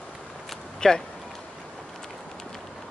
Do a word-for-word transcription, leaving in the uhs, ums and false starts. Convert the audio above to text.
Okay.